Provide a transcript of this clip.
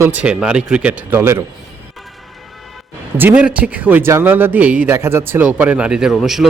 চলছে নারী ক্রিকেট দলেরও। জিমের ঠিক ওই জানালা দিয়েই দেখা যাচ্ছিল ওপারে নারীদের অনুশীলন।